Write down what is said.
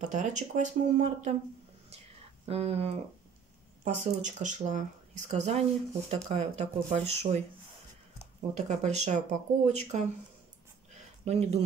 Подарочек 8 марта. Посылочка шла из Казани. Вот такая большая упаковочка. Но не думаю.